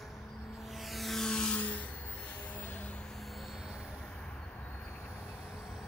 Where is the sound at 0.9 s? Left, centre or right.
Centre.